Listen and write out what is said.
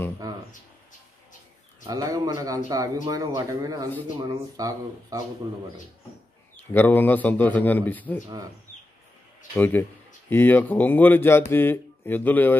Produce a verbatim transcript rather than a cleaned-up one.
ఆ. అలాగే మనకు అంత అభిమానం వాటి మీద, అందుకే మనం సాగు సాగుతున్నాం వాటి. గర్వంగా సంతోషంగా అనిపిస్తుంది. ఓకే, ఈ యొక్క ఒంగోలు జాతి ఎద్దులు ఏవైతే.